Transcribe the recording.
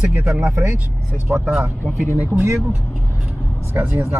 Aqui tá ali na frente, vocês podem estar conferindo aí comigo. As casinhas na